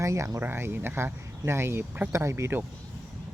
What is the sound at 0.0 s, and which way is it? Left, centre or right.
Speech, right.